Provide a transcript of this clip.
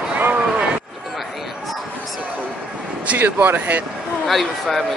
Look at my hands. It's so cold. She just bought a hat. Not even 5 minutes.